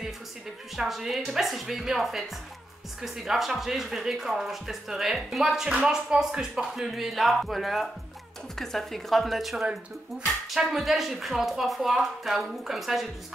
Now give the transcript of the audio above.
Les faux cils les plus chargés. Je sais pas si je vais aimer en fait, parce que c'est grave chargé, je verrai quand je testerai. Moi actuellement je pense que je porte le Luella. Voilà. Je trouve que ça fait grave naturel de ouf. Chaque modèle j'ai pris en 3 fois, cas où, comme ça j'ai du